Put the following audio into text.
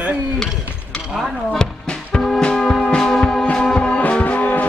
Ano.